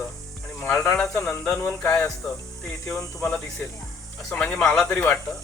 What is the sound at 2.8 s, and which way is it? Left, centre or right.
Speech, centre.